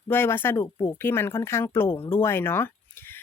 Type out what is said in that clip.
ด้วยวัสดุปลูกที่มันค่อนข้างโปร่งด้วยเนาะ